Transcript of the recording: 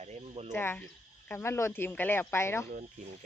เด้ มันบ่หล่น จ้ะ ถิ่ม คันมันหล่นถิ่มก็แล้วไปเนาะ หล่นถิ่มก